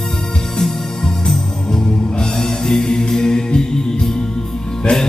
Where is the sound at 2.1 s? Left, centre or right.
Centre.